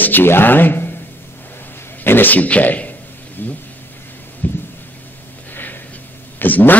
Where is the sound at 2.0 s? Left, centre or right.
Left.